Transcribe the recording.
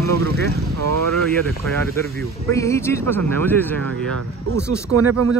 हम लोग रुके और ये देखो यार इधर व्यू, तो यही चीज़ पसंद है मुझे इस जगह की यार। उस कोने पे मुझे।